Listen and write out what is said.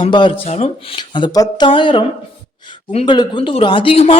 சம்பாதிச்சாலும் அந்த 10,000 உங்களுக்கு வந்து ஒரு அதிகமான.